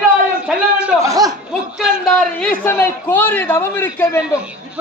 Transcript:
செல்ல வேண்டும். முக்கந்தார் ஈசனை கோரி தவம் இருக்க வேண்டும்.